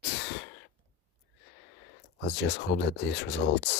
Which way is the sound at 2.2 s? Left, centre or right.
Left.